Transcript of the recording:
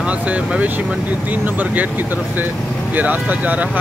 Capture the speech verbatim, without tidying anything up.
यहाँ से मवेशी मंडी तीन नंबर गेट की तरफ से ये रास्ता जा रहा।